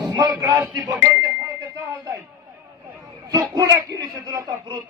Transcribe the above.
ملک راشي په مړ د خلک څه حال دی؟ څوک کوله کېږي چې دلته پروت.